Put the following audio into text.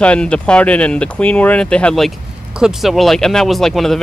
And Departed and The Queen were in it. They had like clips that were like, and that was like one of the